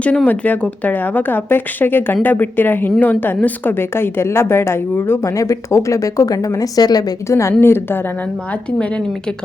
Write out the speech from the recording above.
ಮದುವೆಯಾಗಿ ಹೋಗ್ತಾಳೆ. ಆವಾಗ ಅಪೇಕ್ಷೆಗೆ ಗಂಡ ಬಿಟ್ಟಿರೋ ಹೆಣ್ಣು ಅಂತ ಅನ್ನಿಸ್ಕೋಬೇಕಾ? ಇದೆಲ್ಲ ಬೇಡ, ಇವಳು ಮನೆ ಬಿಟ್ಟು ಹೋಗಲೇಬೇಕು, ಗಂಡ ಮನೆ ಸೇರಲೇಬೇಕು. ಇದು ನನ್ನ ನಿರ್ಧಾರ. ನನ್ನ ಮಾತಿನ ಮೇಲೆ ನಿಮಗೆ.